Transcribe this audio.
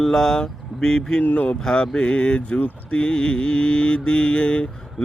আল্লাহ বিভিন্নভাবে যুক্তি দিয়ে।